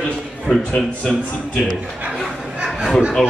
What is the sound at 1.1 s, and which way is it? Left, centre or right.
Speech, centre.